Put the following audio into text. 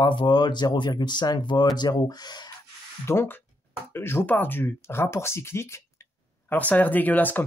Volts, 0,5 volts, 0. Donc, je vous parle du rapport cyclique. Alors, ça a l'air dégueulasse comme